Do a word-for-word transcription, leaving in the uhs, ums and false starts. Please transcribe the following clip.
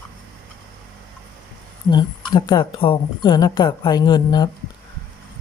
นะหน้ากากทองเออหน้ากากพายเงินนะครับ